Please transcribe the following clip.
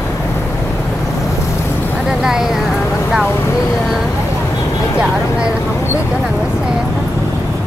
Ở trên đây là lần đầu đi ở chợ trong đây là không biết chỗ nào gửi xe hết.